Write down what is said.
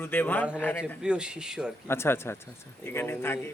ওনার হলো হচ্ছে প্রিয় শিষ্য আর কি। আচ্ছা আচ্ছা আচ্ছা আচ্ছা। এখানে থাকে।